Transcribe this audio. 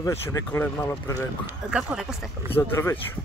Drveće, Nikola je malo pre rekao. Kako rekao ste? Za drveće.